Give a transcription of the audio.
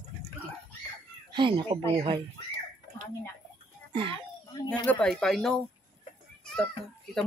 Ay, naku buhay. Nga pa, no. Stop na. Kita.